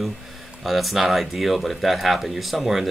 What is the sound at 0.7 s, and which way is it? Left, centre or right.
Speech, centre.